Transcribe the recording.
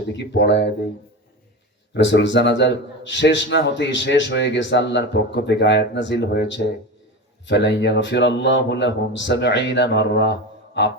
দেখি পড়ায়া দেই। রাসূল জানাজা শেষ না হতেই শেষ হয়ে গেছে, আল্লাহর পক্ষ থেকে আয়াত নাযিল হয়েছে, ফালান ইয়াগফিরাল্লাহু লাহুম 70 মাররা।